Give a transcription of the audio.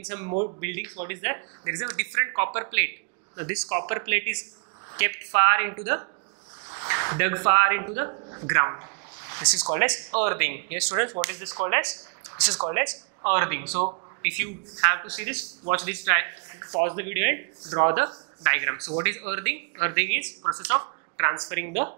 Some more buildings, what is that? There is a different copper plate. Now this copper plate is kept far into the, dug far into the ground. This is called as earthing. Yes, students, what is this called as? This is called as earthing. So if you have to see this, watch this, try, pause the video and draw the diagram. So what is earthing? Earthing is process of transferring the